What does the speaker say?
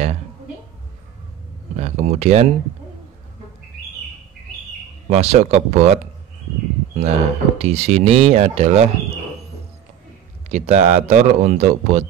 Ya. Nah, kemudian masuk ke baud. Nah, di sini adalah kita atur untuk baud.